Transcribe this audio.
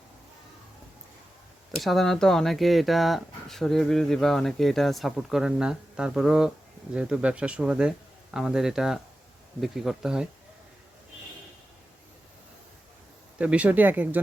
তো সাধারণত অনেকে এটা শরীয় বিরোধী বা অনেকে এটা সাপোর্ট করেন না, তারপরেও যেহেতু ব্যবসার সুবাদে আমাদের এটা বিক্রি করতে হয়। তো বিষয়টি এক একজন।